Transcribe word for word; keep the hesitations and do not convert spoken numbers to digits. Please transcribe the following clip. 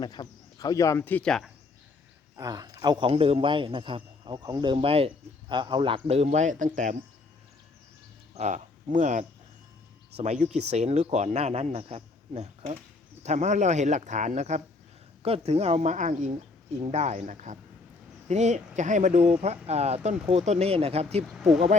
นะครับเขายอมที่จะ อ่าเอาของเดิมไว้นะครับ เอาของเดิมไว้เอาเอาหลักเดิมไว้ตั้งแต่ อ่าเมื่อ สมัยยุคกิเสนหรือก่อนหน้านั้นนะครับนะเขาทำให้เราเห็นหลักฐานนะครับ ก็ถึงเอามาอ้างอิงอิงได้นะครับ ทีนี้จะให้มาดูพระอ่าต้นโพต้นนี้นะครับ ที่ปลูกเอาไว้